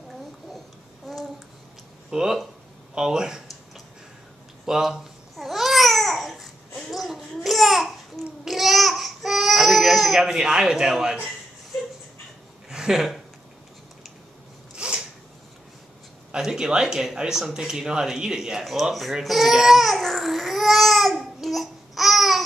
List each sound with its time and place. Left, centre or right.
1.1 s babbling: centre
2.0 s speech: centre
4.6 s speech: centre
5.3 s babbling: centre
10.3 s speech: centre
12.6 s a sound: centre
14.8 s a sound: centre
16.3 s speech: centre